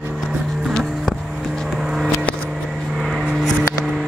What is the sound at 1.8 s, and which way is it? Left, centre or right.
Vehicle, centre.